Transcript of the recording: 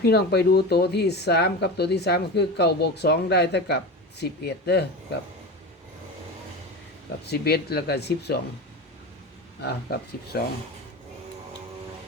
พี่น้องไปดูตัวที่3ครับตัวที่3ก็คือ9บวก2ได้เท่ากับ11เด้อกับ11แล้วก็12กับ12